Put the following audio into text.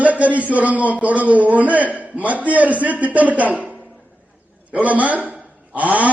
நிலக்கரி சுரங்கம் தொடங்குவோம்னு மத்திய அரசு திட்டமிட்டாங்க. எவ்வளவுமா?